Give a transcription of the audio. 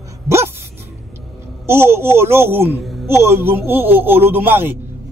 Bref, ou Olorun, ou Olodumare.